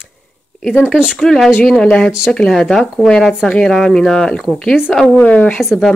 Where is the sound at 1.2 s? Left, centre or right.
Centre.